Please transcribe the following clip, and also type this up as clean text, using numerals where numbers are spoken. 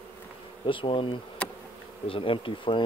This one is an empty frame.